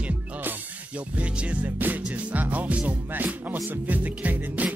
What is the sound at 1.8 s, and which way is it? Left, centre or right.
Music, right.